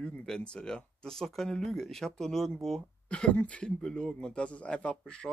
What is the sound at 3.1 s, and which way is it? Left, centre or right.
Speech, centre.